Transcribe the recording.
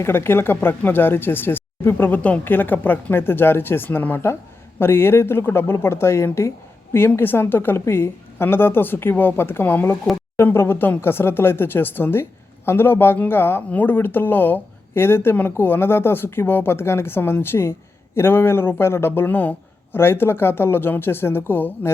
ఇక్కడ కీలక ప్రకటన జారీ చేసి ఏపీ ప్రభుత్వం కీలక ప్రకటన అయితే జారీ చేసిందనమాట. మరి ఏ రైతులకు డబ్బులు పడతాయి ఏంటి? పిఎం కిసాన్తో కలిపి అన్నదాత సుఖీభవ పథకం అమలుకు ప్రభుత్వం కసరత్తులు అయితే చేస్తుంది. అందులో భాగంగా 3 విడతల్లో ఏదైతే మనకు అన్నదాత సుఖీభవ పథకానికి సంబంధించి 20,000 రూపాయల డబ్బులను రైతుల ఖాతాల్లో జమ చేసేందుకు.